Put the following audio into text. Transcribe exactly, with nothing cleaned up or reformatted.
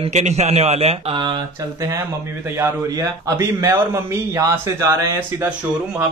के नहीं जाने वाले हैं। आ, चलते हैं, मम्मी भी तैयार हो रही है। अभी मैं और मम्मी यहाँ से जा रहे हैं सीधा शोरूम, वहां।